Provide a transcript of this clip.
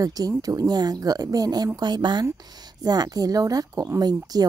Được chính chủ nhà gửi bên em quay bán. Dạ thì lô đất của mình chiều.